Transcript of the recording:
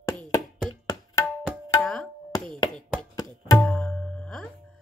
तेरे किट ता तेरे किट धा।